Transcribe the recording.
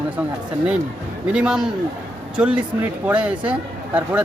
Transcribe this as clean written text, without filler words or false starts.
সঙ্গে সঙ্গে অ্যাকশন নেয়নি। মিনিমাম 40 মিনিট পরে এসে তারপরে।